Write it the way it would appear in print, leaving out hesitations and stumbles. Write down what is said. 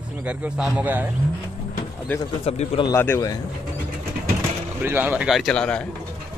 इसमें घर के ओर शाम हो गया है। अब देख सकते हैं सब्जी पूरा लादे हुए हैं। ब्रिजवान भाई गाड़ी चला रहा है।